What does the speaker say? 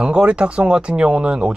장거리 탁송 같은 경우는